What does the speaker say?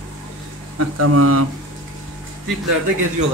Heh, tamam. Diplerde geziyorlar.